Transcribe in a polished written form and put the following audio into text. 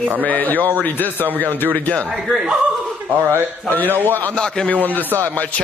I mean, you already did some. We're going to do it again. I agree. All right. And you know what? I'm not going to be one to decide. My